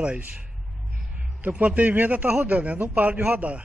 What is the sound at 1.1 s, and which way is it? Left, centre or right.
A man's voice, right.